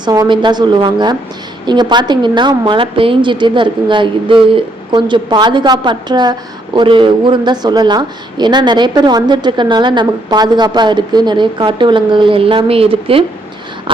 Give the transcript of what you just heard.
சுவாமின்னு தான் சொல்லுவாங்க. இங்கே பார்த்தீங்கன்னா மழை பெஞ்சிட்டே தான் இருக்குங்க. இது கொஞ்சம் பாதுகாப்பற்ற ஒரு ஊருன்னு தான் சொல்லலாம். ஏன்னா நிறைய பேர் வந்துட்டு இருக்கனால நமக்கு பாதுகாப்பாக இருக்குது. நிறைய காட்டு விலங்குகள் எல்லாமே இருக்குது.